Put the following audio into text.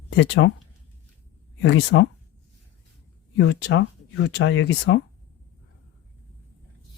됐죠? 여기서 U자, U자 여기서.